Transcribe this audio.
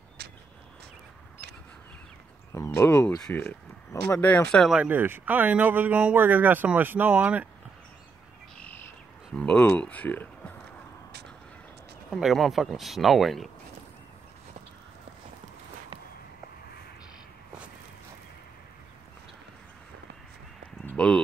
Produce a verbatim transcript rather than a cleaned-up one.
Some bullshit. I'm a damn set like this. I don't even know if it's gonna work. It's got so much snow on it. Some bullshit. I make a motherfucking snow angel. Bull.